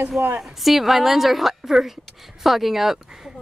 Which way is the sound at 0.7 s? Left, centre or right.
Centre.